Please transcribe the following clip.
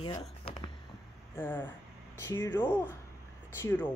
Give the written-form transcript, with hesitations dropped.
Here, Tudor.